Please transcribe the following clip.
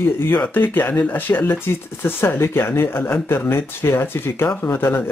يعطيك يعني الأشياء التي تستهلك يعني الإنترنت في هاتفك. فمثلا.